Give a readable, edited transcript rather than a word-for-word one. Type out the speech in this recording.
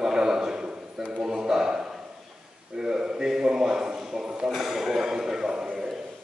Abia la început, suntem voluntari. De informații și consultanță pro bono între cartiere.